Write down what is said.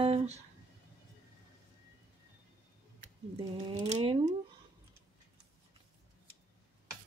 Then.